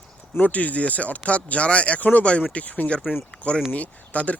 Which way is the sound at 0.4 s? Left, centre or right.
Left.